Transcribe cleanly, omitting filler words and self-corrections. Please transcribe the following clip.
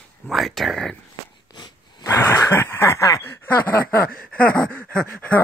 My turn.